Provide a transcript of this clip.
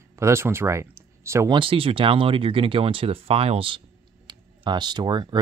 But this one's right. So once these are downloaded, you're going to go into the files store, or